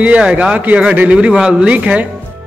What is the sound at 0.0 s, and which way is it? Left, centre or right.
A man's voice, centre.